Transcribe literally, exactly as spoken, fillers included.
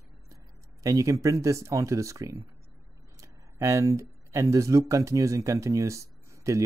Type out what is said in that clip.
And you can print this onto the screen. And, and this loop continues and continues till you